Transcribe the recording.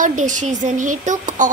Decision. He took